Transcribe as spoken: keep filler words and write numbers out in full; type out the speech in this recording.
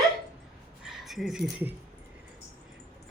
ছি ছি ছি।